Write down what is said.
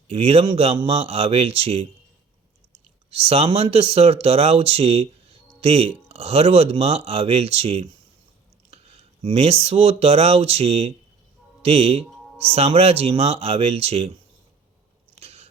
વિરમગામમાં આવેલ છે. સામંતસર તળાવ છે તે હળવદમાં આવેલ છે. મેશ્વો તળાવ છે તે શામળાજીમાં આવેલ છે.